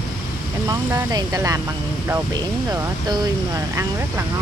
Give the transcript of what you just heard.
Cái món đó đây người ta làm bằng đồ biển rồi tươi mà ăn rất là ngon.